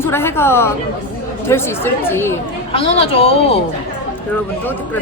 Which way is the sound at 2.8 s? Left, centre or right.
Centre.